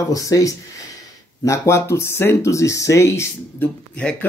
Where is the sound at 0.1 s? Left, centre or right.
Left.